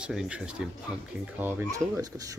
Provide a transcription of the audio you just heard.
It's an interesting pumpkin carving tool. It's got